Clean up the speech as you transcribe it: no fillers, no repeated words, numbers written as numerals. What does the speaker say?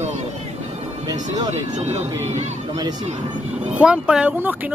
Vencedores, yo creo que lo merecimos. Juan, para algunos que no